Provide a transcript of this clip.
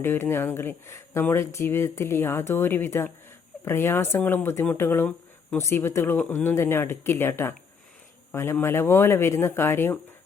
വരുന്നതാണെങ്കിൽ നമ്മുടെ ജീവിതത്തിൽ യാതൊരുവിധ പ്രയാസങ്ങളും ബുദ്ധിമുട്ടുകളും മുസീബത്തുകളും ഒന്നും തന്നെ അടുക്കില്ല കേട്ടാ. മല പോലെ വരുന്ന കാര്യം.